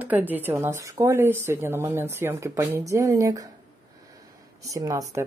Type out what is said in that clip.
Дети у нас в школе. Сегодня на момент съемки понедельник, 17